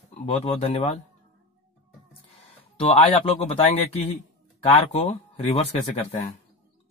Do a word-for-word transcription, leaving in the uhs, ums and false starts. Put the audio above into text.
बहुत बहुत धन्यवाद। तो आज आप लोग को बताएंगे कि कार को रिवर्स कैसे करते हैं।